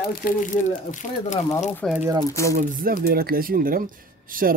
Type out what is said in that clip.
عاوتاني ديال الفريد راه معروفة هذه، راه مطلوبه بزاف، دايرة 30 درهم. الشارع.